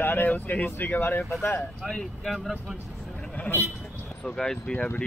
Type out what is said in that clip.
जा रहे हैं उसके हिस्ट्री के बारे में पता है? भाई camera. So guys, we have.